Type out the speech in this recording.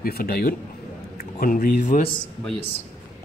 With a diode on reverse bias.